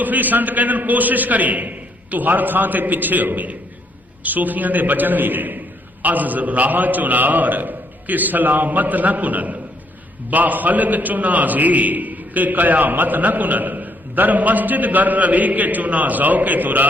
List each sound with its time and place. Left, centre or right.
0.0 s a man's voice: right